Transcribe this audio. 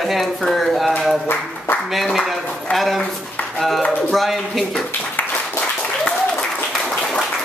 A hand for the man made of atoms, Brian Pinkett.